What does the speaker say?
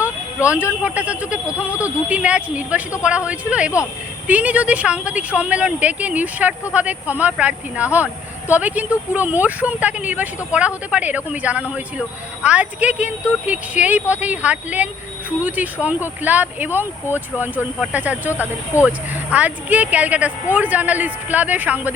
রঞ্জন ভট্টাচার্যকে প্রথমত দুটি ম্যাচ নির্বাসিত করা হয়েছিল এবং তিনি যদি সাংবাদিক সম্মেলন ডেকে নিঃস্বার্থভাবে ক্ষমা প্রার্থী না হন তবে কিন্তু পুরো মরশুম তাকে নির্বাসিত করা হতে পারে, এরকমই জানানো হয়েছিল। আজকে কিন্তু ঠিক সেই পথেই হাঁটলেন সুরুচি সংঘ ক্লাব এবং কোচ রঞ্জন ভট্টাচার্য, তাদের কোচ। আজকে ক্যালকাটা স্পোর্টস জার্নালিস্ট ক্লাবের সাংবাদিক।